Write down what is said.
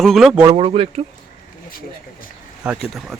ঠাকুরগুলো বড় বড়গুলো একটু আর কি দেখো।